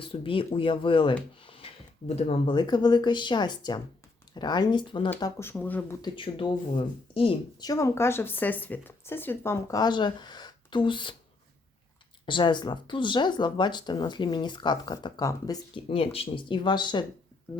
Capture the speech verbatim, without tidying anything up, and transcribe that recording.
Собі уявили. Буде вам велике-велике щастя. Реальність, вона також може бути чудовою. І що вам каже Всесвіт? Всесвіт вам каже туз жезлов. Туз жезлов, бачите, у нас лемніскатка така, безкінечність. І ваше